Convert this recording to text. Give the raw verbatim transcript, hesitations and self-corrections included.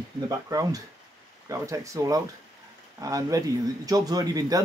In the background, Gravitex is all out and ready. The job's already been done.